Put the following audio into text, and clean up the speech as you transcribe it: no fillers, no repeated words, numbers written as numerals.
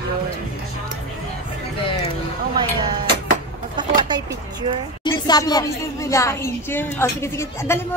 There. Oh my God. Magpakuha tayo picture. Sabi niya, yeah. Oh, sige, sige. Dali mo.